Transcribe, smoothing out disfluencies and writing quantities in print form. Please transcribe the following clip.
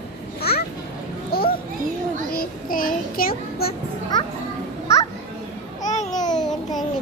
A, U, I, T, A, A.